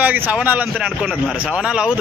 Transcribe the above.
ಸವಣಾಲ್ ಅಂತ ನಡ್ಕೊಂಡದ್ದು ಮಾರ. ಸವಣಾಲ್ ಹೌದು.